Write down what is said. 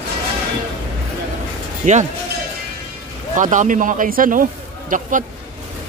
Yan. Kadami mga kainsan, oh. Jackpot.